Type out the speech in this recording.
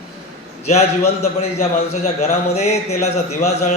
ज्या जिवंतपणे ज्या माणसाच्या घरामध्ये तेलाचा दिवा जळला.